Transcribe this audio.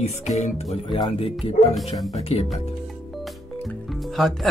Díszként vagy ajándékképpen a csempeképet? Hát.